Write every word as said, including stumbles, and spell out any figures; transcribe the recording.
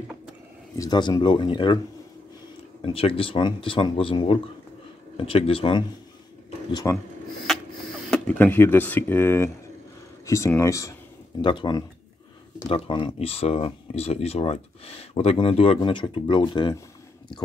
It doesn't blow any air. And check this one. This one doesn't work. And check this one. This one. You can hear the uh, hissing noise. And that one, that one is uh, is uh, is alright. What I'm gonna do, I'm gonna try to blow the.